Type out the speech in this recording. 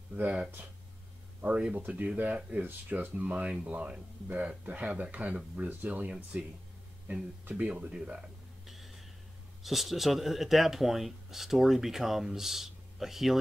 That are able to do that is just mind-blowing, that to have that kind of resiliency and to be able to do that. So at that point, story becomes a healing.